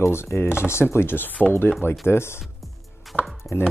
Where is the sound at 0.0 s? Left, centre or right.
Left.